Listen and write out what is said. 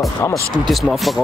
I'ma scoot this motherfucker.